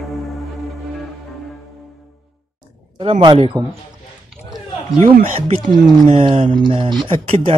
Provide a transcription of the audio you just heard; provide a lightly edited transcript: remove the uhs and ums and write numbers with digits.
السلام عليكم. اليوم حبيت نأكد.